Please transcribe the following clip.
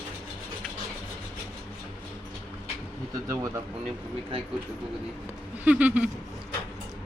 इथं जवळ आपण नेमकं मी काय करतो बघू दे.